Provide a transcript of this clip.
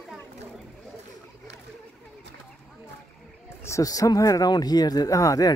So somewhere around here, there